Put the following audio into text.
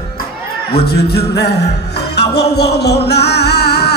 Would you do that? I want one more night.